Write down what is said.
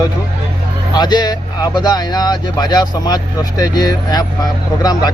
છું. આજે આ બધા અહીંના જે બાજા સમાજ ટ્રસ્ટે જે અહીંયા પ્રોગ્રામ.